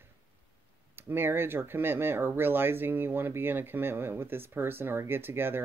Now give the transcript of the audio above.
Marriage or commitment, or realizing you want to be in a commitment with this person or get together.